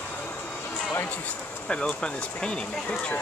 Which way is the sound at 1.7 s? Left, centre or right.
Centre.